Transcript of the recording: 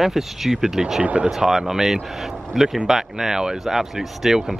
Going for stupidly cheap at the time. I mean, looking back now, it was an absolute steal compared